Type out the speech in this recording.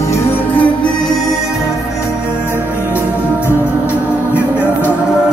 You could be anything I need. You never.